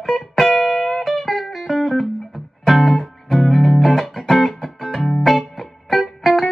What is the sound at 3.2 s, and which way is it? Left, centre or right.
Music, centre.